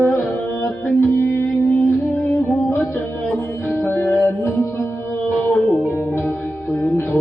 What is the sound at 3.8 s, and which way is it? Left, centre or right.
Music, left.